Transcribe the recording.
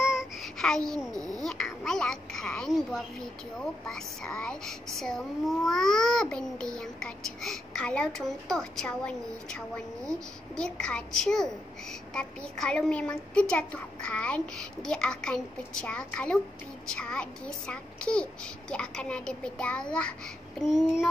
Hari ni Amal akan buat video pasal semua benda yang kaca. Kalau contoh cawan ni dia kaca. Tapi kalau memang terjatuhkan, dia akan pecah. Kalau pijak, dia sakit. Dia akan ada berdarah penuh.